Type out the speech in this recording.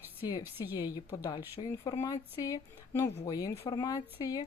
всієї подальшої інформації, нової інформації.